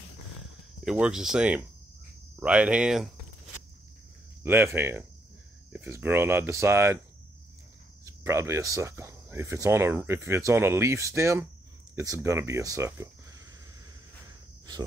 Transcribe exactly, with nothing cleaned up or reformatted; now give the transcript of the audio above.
It works the same. Right hand, left hand. If it's growing out the side, it's probably a sucker. If it's on a if it's on a leaf stem, it's gonna be a sucker. So.